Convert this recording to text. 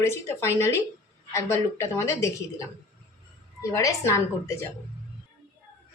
করেছি। তো ফাইনালি একবার লুকটা তোমাদের দেখিয়ে দিলাম। এবারে স্নান করতে যাব।